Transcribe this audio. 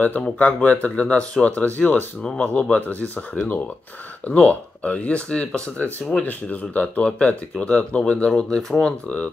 Поэтому как бы это для нас все отразилось, ну, могло бы отразиться хреново. Но если посмотреть сегодняшний результат, то опять-таки вот этот новый Народный фронт,